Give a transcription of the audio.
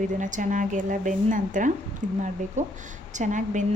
ಇದನ್ನು ಚೆನ್ನಾಗಿ ಎಲ್ಲ ಬೆಂದ ನಂತರ ಇದು ಮಾಡಬೇಕು. ಚೆನ್ನಾಗಿ ಬೆಂದ.